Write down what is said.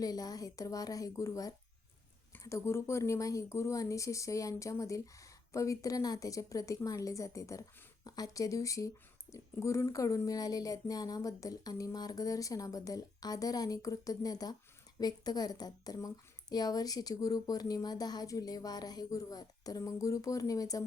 जुलैला आहे, तर वार आहे गुरुवार. तर गुरुपौर्णिमा ही गुरु आणि शिष्य यांच्यामधील पवित्र नात्याचे प्रतीक मानले जाते. तर आजच्या दिवशी गुरूंकडून मिळालेल्या ज्ञानाबद्दल आणि मार्गदर्शनाबद्दल आदर आणि कृतज्ञता व्यक्त करतात. तर मग यावर्षीची गुरुपौर्णिमा 10 जुलै, वार आहे गुरुवार. तर मग गुरुपौर्णिमेचा.